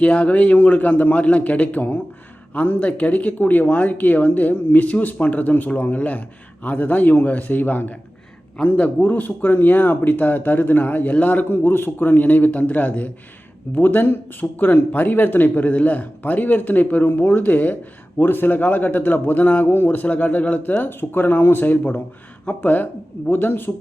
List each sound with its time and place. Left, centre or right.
0.0 s speech: left
9.0 s speech: left